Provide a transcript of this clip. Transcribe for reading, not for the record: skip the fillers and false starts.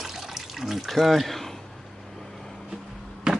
Okay.